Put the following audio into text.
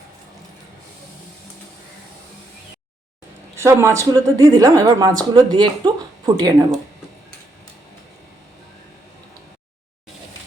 সব মাছগুলো তো দিয়ে দিলাম, এবার মাছগুলো দিয়ে একটু ফুটিয়ে নেব।